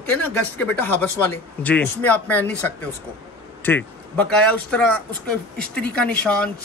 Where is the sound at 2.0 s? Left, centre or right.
Centre.